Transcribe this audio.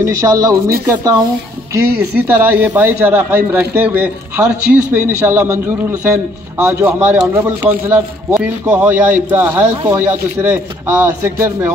इंशाअल्लाह उम्मीद करता हूँ कि इसी तरह ये भाईचारा कायम रखते हुए हर चीज़ पे इंशाअल्लाह मंजूर हुसैन जो हमारे ऑनरेबल काउंसलर वो फील्ड को हो या हेल्थ को हो या दूसरे सेक्टर में हो।